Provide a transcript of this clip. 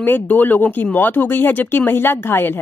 में 2 लोगों की मौत हो गई है, जबकि महिला घायल है।